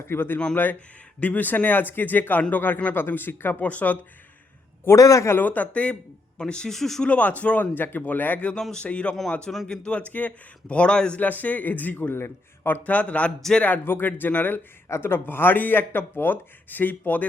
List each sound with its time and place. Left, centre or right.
0.1 s speech: left
4.9 s a man's voice: left
5.3 s a man's voice: left; by 7.0 s centre
7.0 s a man's voice: left
10.1 s a man's voice: left
11.2 s a man's voice: left
12.8 s a man's voice: left
13.8 s speech: left
14.8 s speech: left